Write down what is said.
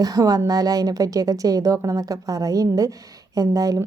വന്നാൽ അതിനെ പറ്റിയൊക്കെ ചെയ്ത് നോക്കണം എന്നൊക്കെ പറയുന്നുണ്ട്. എന്തായാലും.